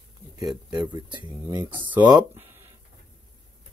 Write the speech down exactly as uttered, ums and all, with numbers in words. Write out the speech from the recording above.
Get everything mixed up.